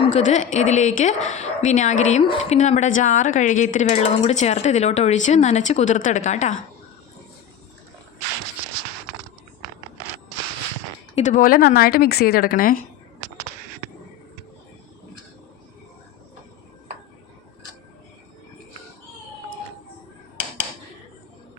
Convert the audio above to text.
നമുക്കിത് ഇതിലേക്ക് വിനാഗിരിയും പിന്നെ നമ്മുടെ ജാറ് കഴുകി ഇത്തിരി വെള്ളവും കൂടി ചേർത്ത് ഇതിലോട്ട് ഒഴിച്ച് നനച്ച് കുതിർത്തെടുക്കാം കേട്ടോ. ഇതുപോലെ നന്നായിട്ട് മിക്സ് ചെയ്തെടുക്കണേ.